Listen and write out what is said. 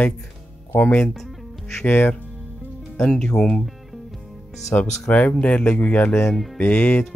Like፣ comment፣ share እንዲሁም subscribe እንዳይለዩ እያለን ቤት።